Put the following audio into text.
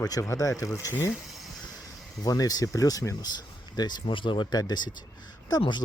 Чи вгадаєте ви чи ні? Вони всі плюс-мінус. Десь, можливо, 5-10, та можливо.